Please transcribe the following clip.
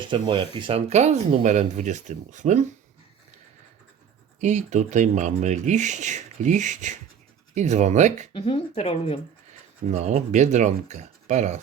Jeszcze moja pisanka z numerem 28. I tutaj mamy liść, liść i dzwonek. Mhm, trolują. No, biedronkę, parasol.